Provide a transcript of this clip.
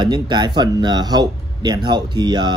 Những cái phần hậu, đèn hậu thì